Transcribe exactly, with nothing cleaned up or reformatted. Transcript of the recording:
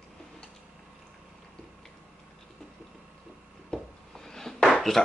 Just like.